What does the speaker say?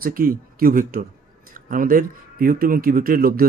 হচ্ছে কি? Q vector. আর আমাদের পি ভেক্টর এবং কিউ ভেক্টরের লব্ধি।